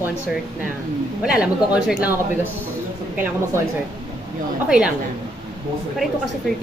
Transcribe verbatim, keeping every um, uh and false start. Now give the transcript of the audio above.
Concert na, wala lang, magko-concert lang ako because kailangan ko mag-concert. Yun. Okay lang. Pero ito kasi thirty.